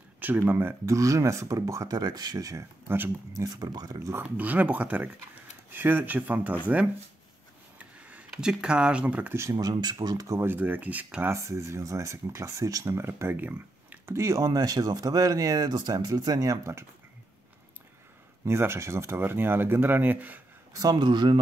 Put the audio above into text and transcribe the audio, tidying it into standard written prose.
Czyli mamy drużynę superbohaterek w świecie, znaczy nie superbohaterek, drużynę bohaterek w świecie fantasy, gdzie każdą praktycznie możemy przyporządkować do jakiejś klasy związanej z takim klasycznym RPG-iem. I one siedzą w tawernie, dostają zlecenia, znaczy nie zawsze siedzą w tawernie, ale generalnie są drużyną.